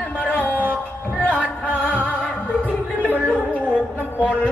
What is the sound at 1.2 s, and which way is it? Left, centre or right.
Music, left.